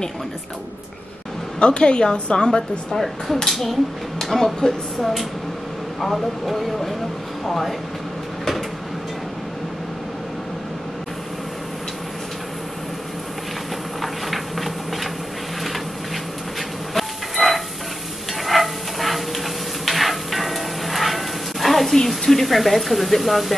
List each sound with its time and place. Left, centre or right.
1.6 s a woman's voice: left
3.4 s speech: centre
4.6 s a woman's voice: centre
5.9 s speech: centre
14.0 s a sound: centre
16.9 s a sound: centre
18.4 s dog: centre
21.9 s speech: centre